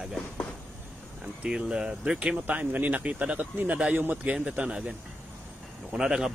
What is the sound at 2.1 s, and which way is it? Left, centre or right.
Speech, right.